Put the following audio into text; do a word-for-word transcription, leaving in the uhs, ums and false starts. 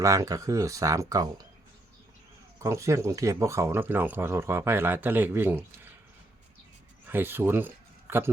ล่างก็คือสามเก้า ของเซียนกรุงเทพบ่เขาเนาะพี่น้องขอโทษขออภัยหลายแต่เลขวิ่ง ให้ศูนย์กับ